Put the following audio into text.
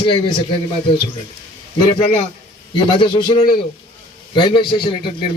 Highways ఎట్లా నిర్మాణం చూడండి. మీరు ఎప్పుడన్నా ఈ మధ్య చూసినో లేదు, రైల్వే స్టేషన్ ఎట్లా నిర్మాణం.